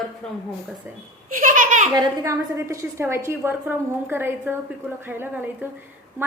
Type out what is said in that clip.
Work from home कसं आहे? घरातली कामं सगळी तशीच ठेवायची, work from home करायचं, पिकूला खायला घालायचं.